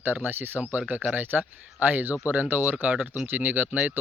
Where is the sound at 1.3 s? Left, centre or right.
Right.